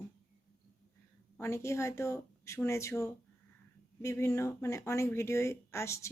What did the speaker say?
অনেকেই হয়তো শুনেছ, বিভিন্ন মানে অনেক ভিডিওই আসছে।